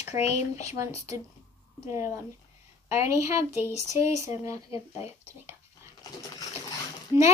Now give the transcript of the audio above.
Cream. She wants the blue one. I only have these two, so I'm going to have to give both to make up.